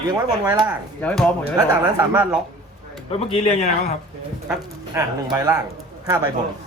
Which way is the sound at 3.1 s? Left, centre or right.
Centre.